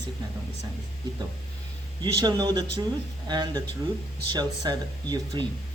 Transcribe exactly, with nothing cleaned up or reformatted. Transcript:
Na itong isang ito. You shall know the truth, and the truth shall set you free.